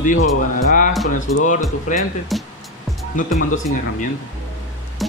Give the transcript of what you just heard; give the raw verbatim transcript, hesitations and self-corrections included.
Dijo, ganarás con el sudor de tu frente. No te mandó sin herramientas.